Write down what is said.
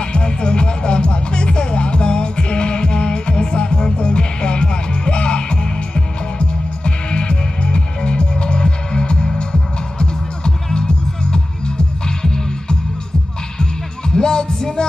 Let's unite.